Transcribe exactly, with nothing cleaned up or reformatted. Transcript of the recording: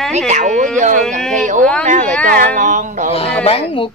Mấy cậu vô nhầm khi uống đó rồi cho lon đồ. À, bán mua.